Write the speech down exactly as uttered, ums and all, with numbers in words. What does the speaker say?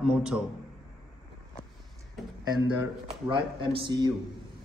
Motor and the right M C U.